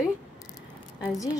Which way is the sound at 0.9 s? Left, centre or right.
Centre.